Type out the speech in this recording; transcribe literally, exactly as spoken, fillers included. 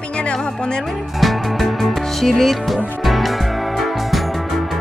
Piña le vamos a poner, miren, chilito.